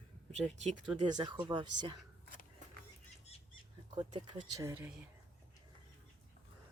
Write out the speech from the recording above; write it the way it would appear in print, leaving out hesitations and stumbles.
Вже втік туди, заховався. А котик вечеряє.